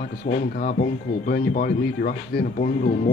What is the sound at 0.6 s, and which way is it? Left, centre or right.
Speech, left.